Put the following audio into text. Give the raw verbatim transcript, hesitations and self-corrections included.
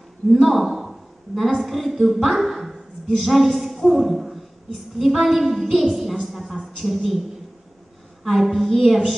Но на раскрытую банку сбежались куры и склевали весь наш запас червей. Объевшись.